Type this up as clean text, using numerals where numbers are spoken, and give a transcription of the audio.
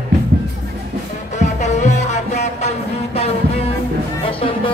Kelihatannya ada Panji-Panji SMP.